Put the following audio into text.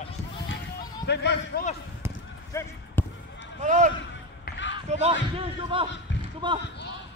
Come on! Go back, James, go back, go back.